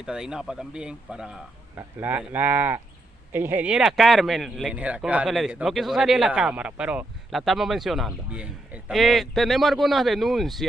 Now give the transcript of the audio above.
De INAPA también para la ingeniera Carmen, como se le dice, no quiso salir en la cámara, pero la estamos mencionando. Bien, tenemos algunas denuncias.